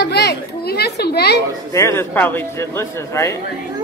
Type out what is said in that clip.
Bread. Can we have some bread? Theirs is probably delicious, right?